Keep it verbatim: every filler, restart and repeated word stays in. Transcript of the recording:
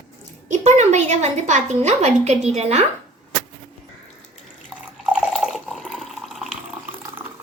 இப்போ நம்ம இதை வந்து பார்த்திங்கன்னா வடிகட்டிடலாம்.